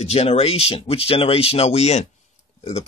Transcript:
Generation. Which generation are we in? The